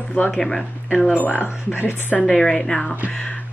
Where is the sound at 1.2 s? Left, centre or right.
Left.